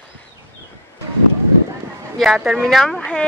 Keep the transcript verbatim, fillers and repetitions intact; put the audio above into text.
Ya terminamos.